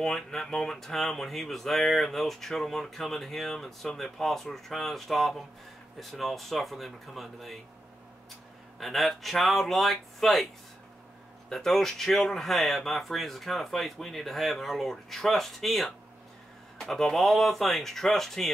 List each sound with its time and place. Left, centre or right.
0.0 s speech: centre
8.7 s speech: centre